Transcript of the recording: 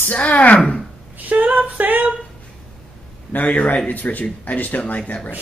Sam! Shut up, Sam! No, you're right. It's Richard. I just don't like that reference.